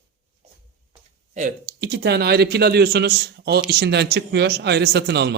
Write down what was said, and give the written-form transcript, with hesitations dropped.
Evet, iki tane ayrı pil alıyorsunuz. O içinden çıkmıyor. Ayrı satın alma.